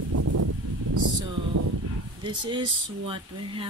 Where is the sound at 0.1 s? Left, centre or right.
Right.